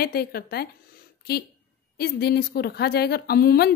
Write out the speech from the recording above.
तय करता है कि इस दिन इसको रखा जाएगा। और अमूमन।